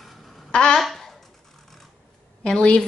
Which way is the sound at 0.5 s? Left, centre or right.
Centre.